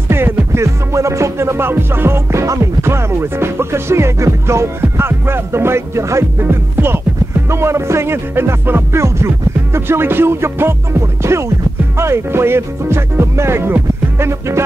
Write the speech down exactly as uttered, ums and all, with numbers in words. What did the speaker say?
Stand to this. And when I'm talking about your hoe, I mean glamorous, because she ain't good to go. I grab the mic, get hyped, and then flow. Know what I'm saying? And that's when I build you. Yo, Chili Q, you punk, I'm gonna kill you. I ain't playing, so check the Magnum. And if you got